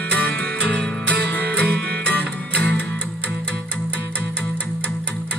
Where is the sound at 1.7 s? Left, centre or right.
Left.